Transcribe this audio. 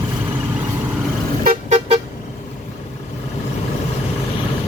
(no speech)